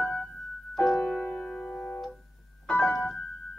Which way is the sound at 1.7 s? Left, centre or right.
Centre.